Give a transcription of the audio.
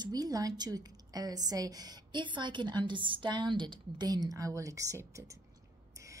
We like to say, if I can understand it, then I will accept it.